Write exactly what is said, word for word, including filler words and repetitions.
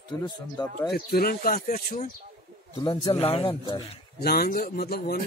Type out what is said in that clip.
تُلِو سُن دبرٲیِتھ۔ تُلان کتھ پٮ۪ٹھ چھُو؟ تُلان چھِ لانگن پٮ۪ٹھ۔ لانگ مطلب۔